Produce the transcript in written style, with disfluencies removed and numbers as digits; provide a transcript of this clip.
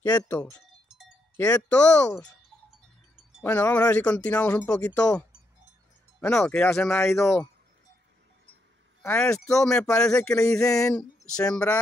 Quietos. Quietos. Bueno, vamos a ver si continuamos un poquito. Bueno, que ya se me ha ido. A esto me parece que le dicen sembrar.